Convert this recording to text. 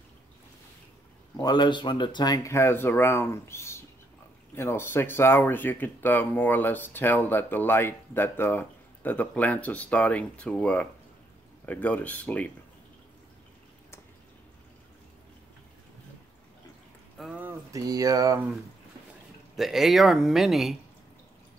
More or less when the tank has around, 6 hours, you could more or less tell that the plants are starting to go to sleep. The AR Mini.